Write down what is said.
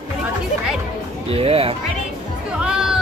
Oh, she's ready. Yeah. Ready? Let's go all.